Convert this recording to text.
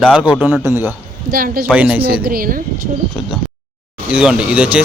Dark ఒకటి ఉన్నట్టుందిగా. దాంట్లో పైన వేసేది. గ్రీన్ చూడు. చూద్దాం. ఇదిగోండి, ఇది వచ్చేసి.